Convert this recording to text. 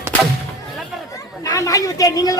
நான் வாங்கிவிட்டேன், நீங்கள்.